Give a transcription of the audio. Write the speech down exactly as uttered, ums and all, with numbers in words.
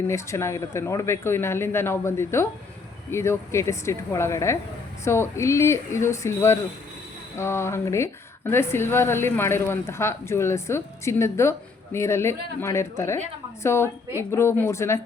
ಇನ್ನೆಷ್ಟು ಚೆನ್ನಾಗಿರುತ್ತೆ ನೋಡಬೇಕು. ಇನ್ನು ಅಲ್ಲಿಂದ ನಾವು ಬಂದಿದ್ದು ಇದು K T street ಒಳಗಡೆ. ಸೊ ಇಲ್ಲಿ ಇದು ಸಿಲ್ವರ್ ಅಂಗಡಿ, ಅಂದರೆ ಸಿಲ್ವರಲ್ಲಿ ಮಾಡಿರುವಂತಹ ಜ್ಯುವೆಲ್ಲರ್ಸು, ಚಿನ್ನದ್ದು ನೀರಲ್ಲಿ ಮಾಡಿರ್ತಾರೆ. ಸೊ ಇಬ್ಬರು ಮೂರು ಜನ.